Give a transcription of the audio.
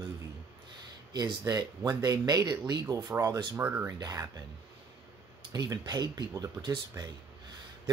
Movie is that when they made it legal for all this murdering to happen, and even paid people to participate, there